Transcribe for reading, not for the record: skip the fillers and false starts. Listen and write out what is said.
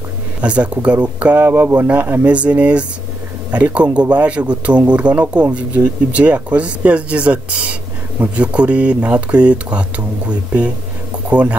Aza kugaruka babona ameze neza, ariko ngo baje gutungurwa no kumva ibyo yakoze. Yagize ati: "Mu by'ukuri natwe twatunguwe pe, kuko nta.